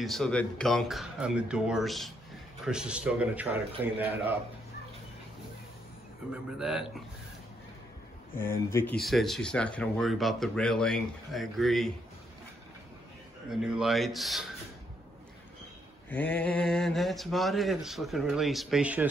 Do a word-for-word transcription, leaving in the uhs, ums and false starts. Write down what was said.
So that gunk on the doors, Chris is still gonna try to clean that up. Remember that? And Vicky said she's not gonna worry about the railing. I agree. The new lights. And that's about it. It's looking really spacious.